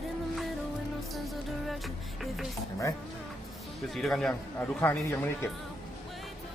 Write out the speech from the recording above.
In the middle with no sense of direction. If it's เห็นไหมเป็นสีเดียวกันยังดูข้างนี้ที่ยังไม่ได้เก็บ